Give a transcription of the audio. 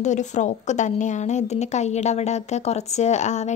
ഇതൊരു ഫ്രോക്ക് തന്നെയാണ്. ഇതിന്റെ കൈയുടെ അവിടെയൊക്കെ കുറച്ച്.